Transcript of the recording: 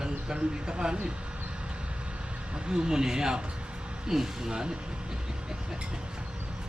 Kalan dita ka ne. Magyu mu ne aku. Ngana.